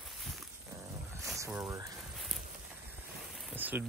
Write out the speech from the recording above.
That's where we're, this would